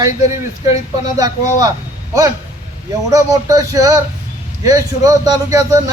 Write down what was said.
काहीतरी विस्कळीतपणा दाखवावा, पण एवढं मोठं शहर हे शिरोळ तालुक्याचं.